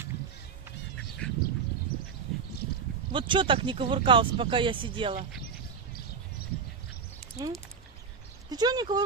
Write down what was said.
Вот что так не кувыркался, пока я сидела? М? Ты что не кувыркался?